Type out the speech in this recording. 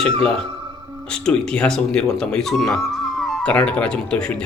ದಶಕಗಳ ಅಷ್ಟು ಇತಿಹಾಸ ಹೊಂದಿರುವಂಥ ಮೈಸೂರಿನ ಕರ್ನಾಟಕ ರಾಜ್ಯ ಮುಕ್ತ ವಿಶ್ವವಿದ್ಯಾಲಯ.